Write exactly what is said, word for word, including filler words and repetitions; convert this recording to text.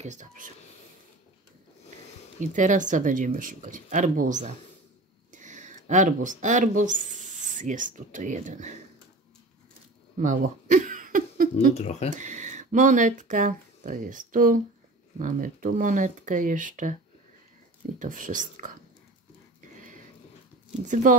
Jest dobrze. I teraz co będziemy szukać? Arbuza. Arbuz, arbuz. Jest tutaj jeden. Mało. No trochę. Monetka. To jest tu. Mamy tu monetkę jeszcze. I to wszystko. Dzwon.